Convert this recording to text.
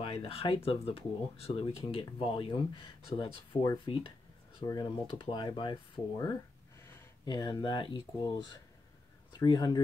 By the height of the pool so that we can get volume. So that's 4 feet. So we're going to multiply by 4, and that equals 300.